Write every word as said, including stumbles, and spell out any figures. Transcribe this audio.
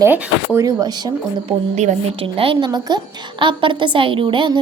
ഒരു വശം ഒന്ന് പൊന്തി വന്നിട്ടുണ്ട്. ഇനി നമുക്ക് അപ്പുറത്തെ സൈഡൂടെ ഒന്ന്.